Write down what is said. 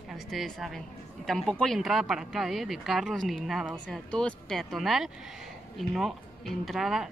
Ya ustedes saben. Y tampoco hay entrada para acá, de carros ni nada. O sea, todo es peatonal y no entrada.